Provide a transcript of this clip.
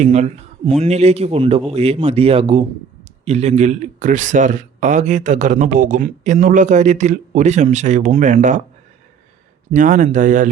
നിങ്ങൾ മുന്നിലേക്ക് കൊണ്ടുപോയേ മതിയാകൂ. ഇല്ലെങ്കിൽ കൃഷ് സാർ ആകെ തകർന്നു പോകും എന്നുള്ള കാര്യത്തിൽ ഒരു സംശയവും വേണ്ട. ഞാൻ എന്തായാലും.